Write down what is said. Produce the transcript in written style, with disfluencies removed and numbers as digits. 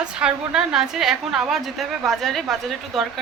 ছাড়বো না নাচের, এখন আবার যেতে হবে বাজারে, বাজারে একটু দরকার।